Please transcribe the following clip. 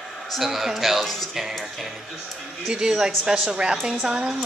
Some of the hotels carrying our candy. Do you do like special wrappings on them?